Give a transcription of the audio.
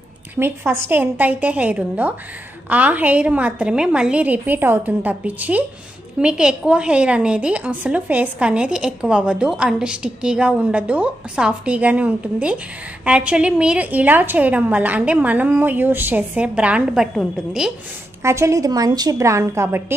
మీకు ఫస్ట్ ఎంత అయితే హెయిర్ ఉందో ఆ హెయిర్ మాత్రమే మళ్ళీ రిపీట్ అవుతుంది తప్పించి మీకు ఎక్కువ హెయిర్ అనేది అసలు ఫేస్కి అనేది ఎక్కువ అవ్వదు. అండ్ స్టిక్కీగా ఉండదు, సాఫ్టీగానే ఉంటుంది. యాక్చువల్లీ మీరు ఇలా చేయడం వల్ల, అంటే మనము యూజ్ చేసే బ్రాండ్ బట్టి ఉంటుంది. యాక్చువల్లీ ఇది మంచి బ్రాండ్ కాబట్టి.